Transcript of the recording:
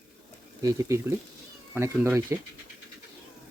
এই যে পিসগুলি অনেক সুন্দর হয়েছে।